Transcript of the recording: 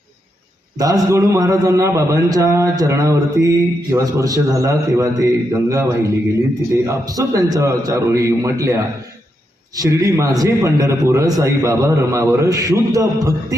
दासगणू महाराजांना बाबांच्या चरणावरती जेव्हा स्पर्श झाला तेव्हा ते गंगा वाहिली गेली. तिथे आपसूक त्यांच्या चारोळी उमटल्या. शिर्डी माझे पंढरपूर, साई बाबा रमावर, शुद्ध भक्ती.